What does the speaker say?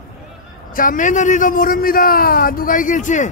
자, 며느리도 모릅니다. 누가 이길지.